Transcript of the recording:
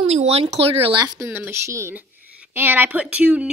Only one quarter left in the machine. And I put two new